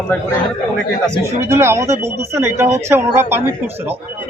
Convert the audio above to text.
করে এখানে অনেকে কাজ করে। বিশ্ববিদ্যালয় আমাদের বলতেছেন এটা হচ্ছে ওনারা পারমিট করছেন।